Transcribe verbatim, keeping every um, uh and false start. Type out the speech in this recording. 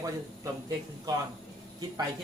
ว่าจะเติมเค้กครึ่งก้อน คิดไปคิด